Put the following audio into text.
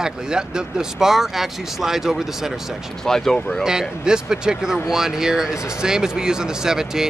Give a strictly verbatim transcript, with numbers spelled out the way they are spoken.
Exactly. That the, the spar actually slides over the center section. Slides over it, okay. And this particular one here is the same as we use on the seventeen.